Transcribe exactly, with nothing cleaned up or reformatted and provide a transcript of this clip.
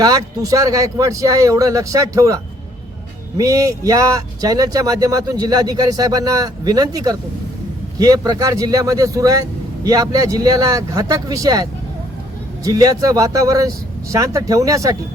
गाठ तुषार गायकवाडशी आहे एवढं लक्षात ठेवा. मी या चॅनलच्या माध्यमातून जिल्हाधिकारी साहेबांना विनंती करतो, हे प्रकार जिल्ह्यामध्ये सुरू आहेत, हे आपल्या जिल्ह्याला घातक विषय आहेत. जिल्ह्याचं वातावरण शांत ठेवण्यासाठी.